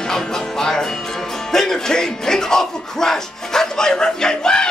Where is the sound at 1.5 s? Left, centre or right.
Centre.